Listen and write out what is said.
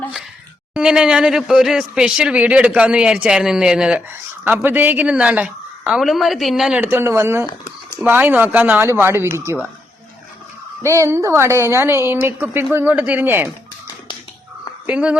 ഇങ്ങനെ ഞാനൊരു special video എടുക്കാമെന്ന് വിചാരിച്ചായിരുന്നു ഇന്ന് വരുന്നത്. അപ്പോഴത്തേക്കിനും എന്താണ്ടേ അവളുമാര് തിന്നാൻ എടുത്തോണ്ട് വന്ന് വായി നോക്കാൻ നാല് പാട് വിരിക്കുക. ഡേ എന്ത് പാടേ, ഞാൻ ഈ മിക്കു പിങ്കു ഇങ്ങോട്ട് തിരിഞ്ഞേ, പിങ്കു.